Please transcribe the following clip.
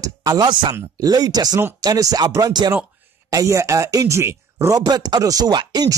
Alasan latest no ɛne sɛ aberanteɛ no ɛyɛ injury. Robert Adosowa injury.